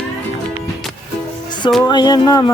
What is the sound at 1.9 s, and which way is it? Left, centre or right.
Speech, centre.